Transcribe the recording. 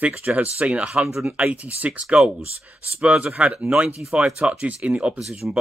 Fixture has seen 186 goals. Spurs have had 95 touches in the opposition box.